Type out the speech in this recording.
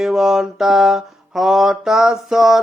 মনটা হঠাৎ।